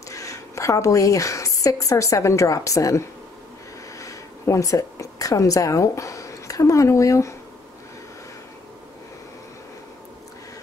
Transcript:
Probably 6 or 7 drops in once it comes out. Come on, oil.